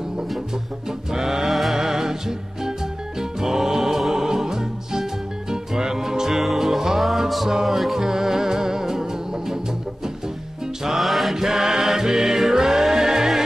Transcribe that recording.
Magic moments when two hearts are caring. Time can't erase.